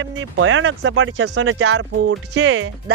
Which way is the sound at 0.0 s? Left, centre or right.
Right.